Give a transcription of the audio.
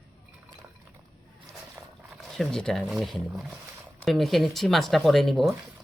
সবজিটা আমি মেখে নেব। মেখে নিচ্ছি, মাছটা পরে নিব।